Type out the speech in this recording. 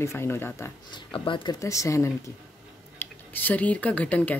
Define हो जाता है। अब बात करते हैं सहनन की। शरीर का गठन कैसे।